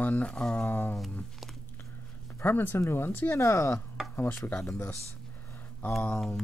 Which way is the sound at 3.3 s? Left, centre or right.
Left.